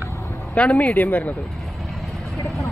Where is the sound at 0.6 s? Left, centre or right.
Left.